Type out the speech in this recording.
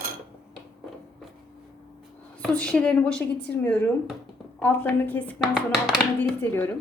Su şişelerini boşa getirmiyorum. Altlarını kestikten sonra altlarını delik deliyorum.